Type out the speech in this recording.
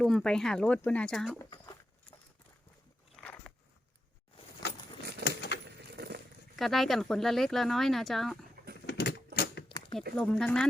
ลุ่มไปหารถปุ้นนะเจ้า ก็ได้กั๋นคนละเล็กละน้อยนะเจ้า เห็ดลมตังนั้น